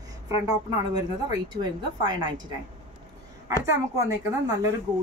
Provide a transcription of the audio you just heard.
Front open ആണ് വരുന്നത്. Rate വരുന്നത് 599. അടുത്ത നമുക്ക് വന്നേക്കുന്നത് നല്ലൊരു